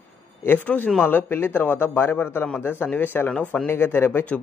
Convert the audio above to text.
F2 సినిమాలో పెళ్లి తర్వాత భార్యాభర్తల మధ్య సన్నివేశాలను ఫన్నీగా తెరపై.